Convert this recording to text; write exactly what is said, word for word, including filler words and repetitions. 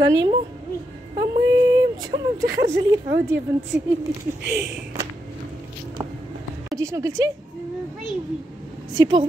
Animaux. Oui. أمي مشى مشى خرج لي في عود يا بنتي. عودي شنو قلتي؟ C'est pour.